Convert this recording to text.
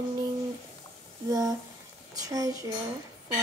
The treasure.